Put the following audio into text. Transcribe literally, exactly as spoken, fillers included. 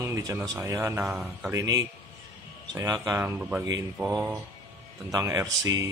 Di channel saya. Nah, kali ini saya akan berbagi info tentang R C.